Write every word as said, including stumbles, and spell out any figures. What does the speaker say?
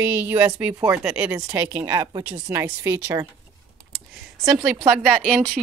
U S B port that it is taking up, which is a nice feature. Simply plug that into